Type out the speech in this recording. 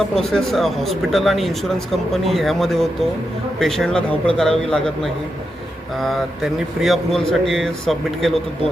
Process hospital आणि insurance company ह्यामध्ये होतो. पेशंटला धावपळ करावी लागत नाही. त्यांनी प्री अप्रुव्हलसाठी सबमिट केलं होतं.